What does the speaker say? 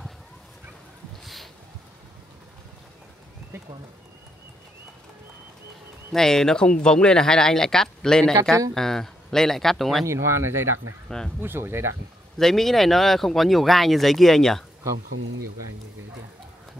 Thích quá. Này nó không vống lên là hay là anh lại cắt lên lại cắt, à, lên lại cắt đúng không anh? Nhìn hoa này dày đặc này. À. Úi dồi dày đặc này. Giấy Mỹ này nó không có nhiều gai như giấy kia anh nhỉ? Không, không nhiều gai như giấy kia.